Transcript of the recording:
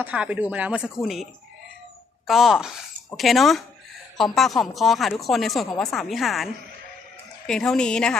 พาไปดูมาแล้วเมื่อสักครู่นี้ ก็โอเคเนาะ หอมปากหอมคอค่ะทุกคนในส่วนของวัดสามวิหาร เพียงเท่านี้นะคะ